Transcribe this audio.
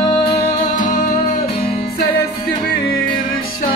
Seres gibi.